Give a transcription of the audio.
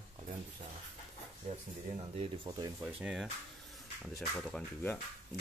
Kalian bisa lihat sendiri nanti di foto invoice-nya ya, nanti saya fotokan juga.